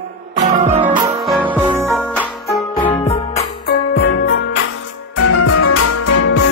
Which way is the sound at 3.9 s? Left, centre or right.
Left.